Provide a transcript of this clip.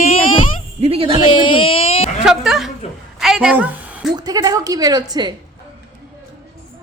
দিদিকে দাদা। সব তো এই দেখো, মুখ থেকে দেখো কি বেরোচ্ছে।